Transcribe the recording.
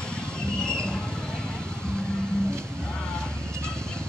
(no speech)